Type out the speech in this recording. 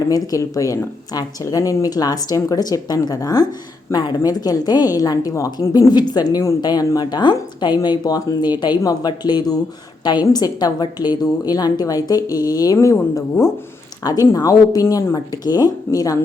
మీదకి వెళ్ళిపోయాను. యాక్చువల్గా నేను మీకు లాస్ట్ టైం కూడా చెప్పాను కదా, మేడ మీదకి వెళ్తే ఇలాంటి వాకింగ్ బెనిఫిట్స్ అన్నీ ఉంటాయి అన్నమాట. టైం అయిపోతుంది, టైం అవ్వట్లేదు, టైం సెట్ అవ్వట్లేదు, ఇలాంటివి అయితే ఏమీ ఉండవు. అది నా ఒపీనియన్ మట్టుకే. మీరు.